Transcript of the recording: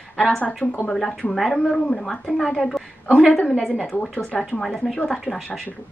ራሳችሁን ቆም ብላችሁ መርምሩ። ምንም አትናደዱ። እውነትም እነዚህ ነጥቦች ወስዳችሁ ማለት ነው ህይወታችሁን አሻሽሉ።